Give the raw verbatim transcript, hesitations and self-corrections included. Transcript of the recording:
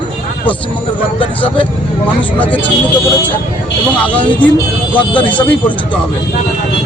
পশ্চিমবঙ্গের গদ্দার হিসাবে মানুষ ওনাকে চিহ্নিত করেছে এবং আগামী দিন গদ্দার হিসাবেই পরিচিত হবে।